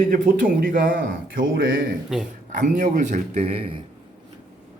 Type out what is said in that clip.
이제 보통 우리가 겨울에 예. 압력을 잴 때.